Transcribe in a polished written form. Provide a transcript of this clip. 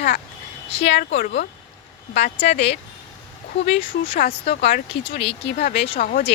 Share করব বাচ্চাদের খুবই সুস্বাস্থ্যকর খিচুড়ি কিভাবে সহজে।